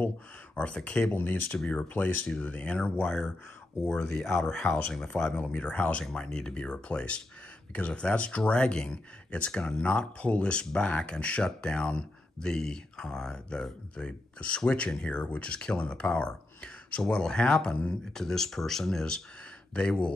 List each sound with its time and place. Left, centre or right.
0.6 s speech: left
1.0 s speech: left
2.0 s speech: left
3.8 s speech: centre
6.0 s speech: centre
19.7 s speech: left